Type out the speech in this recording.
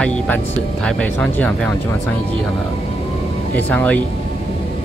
一班次，台北松山机场飞往金门松山机场的 A321。